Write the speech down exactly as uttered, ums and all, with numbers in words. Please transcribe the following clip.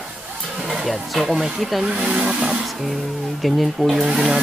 Yan. So kung makikita nyo ngayon mga paps, eh, ganyan po yung ginagawa.